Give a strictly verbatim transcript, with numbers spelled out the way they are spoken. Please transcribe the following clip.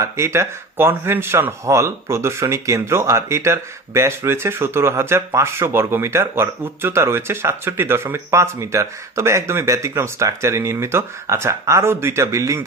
আর এটা convention hall, প্রদর্শনী কেন্দ্র। আর এটার ব্যাস রয়েছে সতেরো হাজার পাঁচশো বর্গমিটার আর উচ্চতা রয়েছে সাতষট্টি দশমিক পাঁচ মিটার। তবে একদমই ব্যতিক্রম স্ট্রাকচারে নির্মিত। আচ্ছা, আরও দুইটা বিল্ডিং।